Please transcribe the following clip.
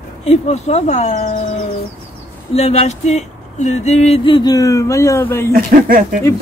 Et François, bah, il avait acheté le DVD de Maya Abeille. Et